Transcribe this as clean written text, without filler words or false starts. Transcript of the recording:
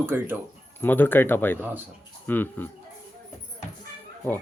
ಕೈಟವು. ಮಧುಕೈಟಭ ಇದು. ಹಾಂ ಸರ್. ಹ್ಞೂ ಹ್ಞೂ ಓ.